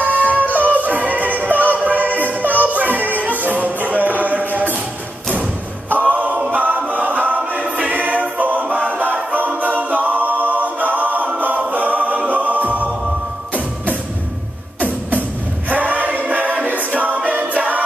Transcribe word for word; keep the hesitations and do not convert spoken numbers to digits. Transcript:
No brain, no brain, no brain. Oh, mama, I'm in fear for my life from the long arm of the law. Hangman is coming down.